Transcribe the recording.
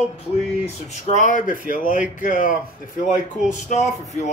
Please subscribe if you like cool stuff, if you